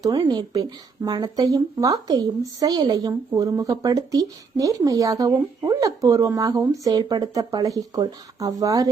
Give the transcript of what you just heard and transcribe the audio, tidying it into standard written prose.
துணை நிற்பேன். மனத்தையும் வாக்கையும் செயலையும் ஒருமுகப்படுத்தி நேர்மையாகவும் உள்ளபூர்வமாகவும் செயல்படுத்த பழகிக்கொள். அவ்வாறு.